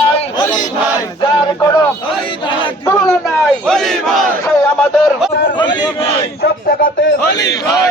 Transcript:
যার কোনো তুলনা নাই, সে আমাদের সব জায়গাতে।